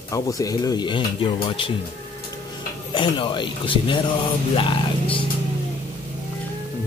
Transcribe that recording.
Ako po si Eloy and you're watching Eloy Kusinero Vlogs.